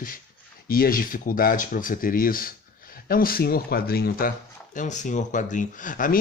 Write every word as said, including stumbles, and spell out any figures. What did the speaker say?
E as dificuldades para você ter isso. É um senhor quadrinho, tá? É um senhor quadrinho. A minha